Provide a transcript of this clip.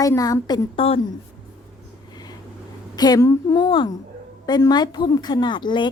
น้ำเป็นต้น เข็มม่วงเป็นไม้พุ่มขนาดเล็ก